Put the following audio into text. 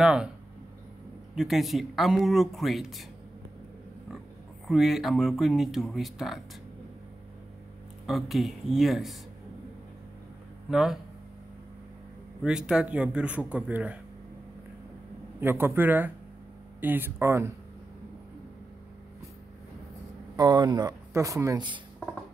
Now you can see Armoury Crate. Create Armoury Crate need to restart. Okay, yes. Now restart your beautiful computer. Your computer is on performance.